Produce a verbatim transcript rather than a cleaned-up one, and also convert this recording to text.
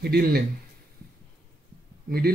Middle name, middle.